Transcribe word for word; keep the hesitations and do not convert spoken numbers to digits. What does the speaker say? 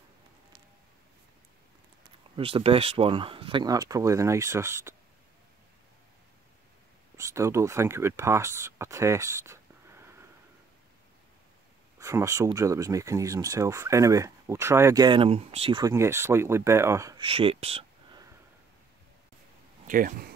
Where's the best one? I think that's probably the nicest. Still don't think it would pass a test from a soldier that was making these himself. Anyway, we'll try again and see if we can get slightly better shapes. Okay,